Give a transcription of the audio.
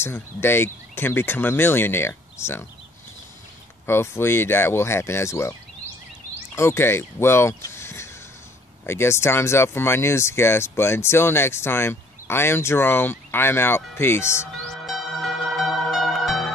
They can become a millionaire. So hopefully that will happen as well. Okay, well, I guess time's up for my newscast, but until next time, I am Jerome. I'm out. Peace.